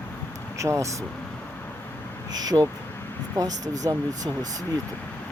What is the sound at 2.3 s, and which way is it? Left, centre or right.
Speech, right.